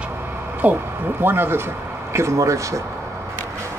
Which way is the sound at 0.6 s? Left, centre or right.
Right.